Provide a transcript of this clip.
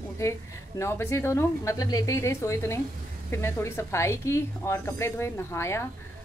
उठे 9 बजे दोनों, मतलब लेटे ही रहे, सोए तो नहीं। फिर मैं थोड़ी सफाई की और कपड़े धोए, नहाया।